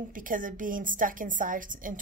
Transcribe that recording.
Because of being stuck inside in